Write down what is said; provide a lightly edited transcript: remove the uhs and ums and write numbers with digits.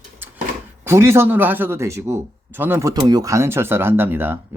구리선으로 하셔도 되시고, 저는 보통 요 가는 철사로 한답니다.